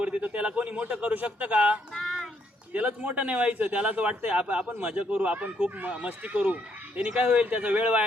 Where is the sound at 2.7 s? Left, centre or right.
Right.